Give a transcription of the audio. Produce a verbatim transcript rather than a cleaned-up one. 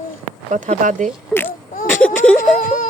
কথা বাদে।